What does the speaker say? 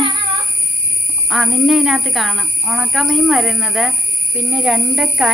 ആ നിന്നെ ഇതിനകത്ത് കാണാം. ഉണക്കമീൻ വരുന്നത്, പിന്നെ രണ്ട്.